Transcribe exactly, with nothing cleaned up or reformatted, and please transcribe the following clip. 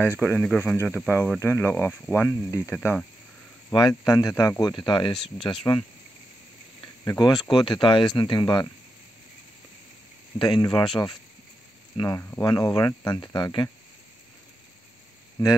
Is equal to integral from zero to pi over two log of one d theta. Why tan theta cot theta is just one? Because cot theta is nothing but the inverse of no one over tan theta, okay?